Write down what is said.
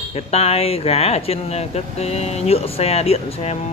Cái tai gá ở trên các cái nhựa xe điện, xe.